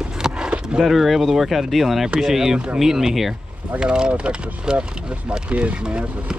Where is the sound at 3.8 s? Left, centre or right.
Right.